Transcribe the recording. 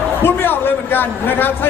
พูดไม่ออกเลยเหมือนกันนะครับ